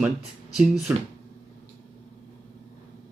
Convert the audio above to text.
진술.